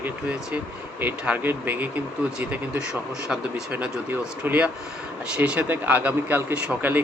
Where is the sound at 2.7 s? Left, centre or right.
Centre.